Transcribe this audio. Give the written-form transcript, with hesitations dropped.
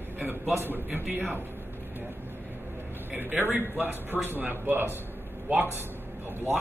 And the bus would empty out. And every last person on that bus walks a block.